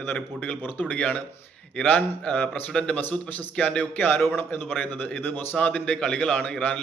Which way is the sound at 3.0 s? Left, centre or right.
Left.